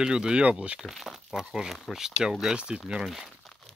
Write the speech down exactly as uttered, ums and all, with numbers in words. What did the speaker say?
Люда яблочко, похоже, хочет тебя угостить, Мирончик.